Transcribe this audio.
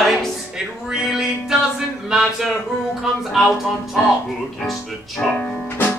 It really doesn't matter who comes out on top. Who gets the chop?